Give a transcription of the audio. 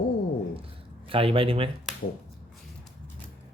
ขาดอีกใบหนึ่งไหม หก